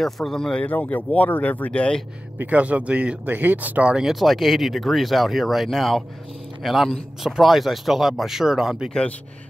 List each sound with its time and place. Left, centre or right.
0.0 s speech: centre
0.6 s speech: left
2.3 s speech: right
3.3 s speech: right
4.1 s speech: centre